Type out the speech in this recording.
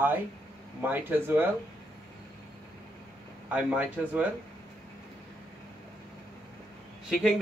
I might as well, I might as well. শিখে।